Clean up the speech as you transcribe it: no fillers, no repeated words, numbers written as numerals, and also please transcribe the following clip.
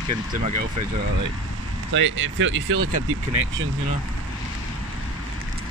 To my girlfriend, you know, like, it's like you feel like a deep connection, you know.